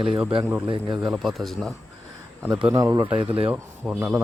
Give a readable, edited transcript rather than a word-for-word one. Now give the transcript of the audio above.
பெங்களூரில் எங்கேயாவது வேலை பார்த்தாச்சுன்னா அந்த பெருநாள் உள்ள டயத்துலையோ ஒரு நல்ல.